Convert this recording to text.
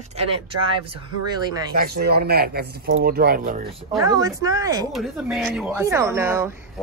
And it drives really nice. It's actually automatic. That's the four-wheel drive lever. Oh, no, it's not. Oh, it is a manual. You don't know.